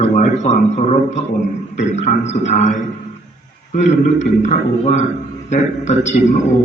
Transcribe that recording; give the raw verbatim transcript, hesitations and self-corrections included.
ถวายความเคารพพระองค์เป็นครั้งสุดท้าย ด้วยรำลึกถึงพระโอวาทและปัจฉิมโอ